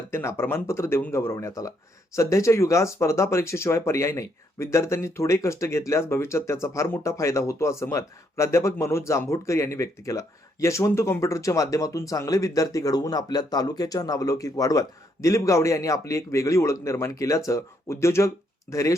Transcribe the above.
विद्यार्थ्यांना प्रमाणपत्र देऊन गौरवण्यात आलं. सध्याच्या युगात स्पर्धा परीक्षेशिवाय पर्याय नाही. विद्यार्थ्यांनी थोडे कष्ट घेतल्यास भविष्यात त्याचा फार मोठा फायदा होतो, असं मत प्राध्यापक मनोज जांभोटकर यांनी व्यक्त केलं. यशवंत कॉम्प्युटरच्या माध्यमातून चांगले विद्यार्थी घडवून आपल्या तालुक्याच्या नावलौकिक वाढवत दिलीप गावडे यांनी आपली एक वेगळी ओळख निर्माण केल्याचं उद्योजक धैर्य.